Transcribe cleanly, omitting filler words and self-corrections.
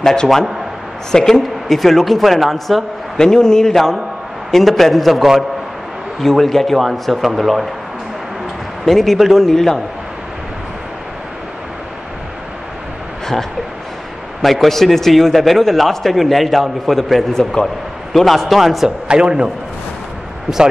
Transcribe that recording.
That's one. Second, if you're looking for an answer, when you kneel down in the presence of God, you will get your answer from the Lord. Many people don't kneel down. My question is to you is that when was the last time you knelt down before the presence of God? Don't ask, don't answer. I don't know. I'm sorry.